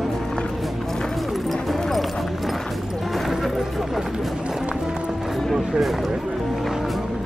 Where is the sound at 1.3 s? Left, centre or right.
Centre.